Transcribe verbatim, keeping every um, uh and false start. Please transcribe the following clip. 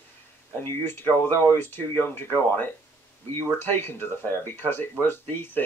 And you used to go, although I was too young to go on it, you were taken to the fair because it was the thing.